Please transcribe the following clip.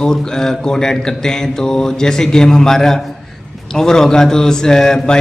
और code add करते हैं। तो जैसे गेम हमारा ओवर होगा तो उस बाय।